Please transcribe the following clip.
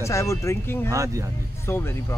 चाहे वो ड्रिंकिंग है। हाँ जी, हाँ जी। So many.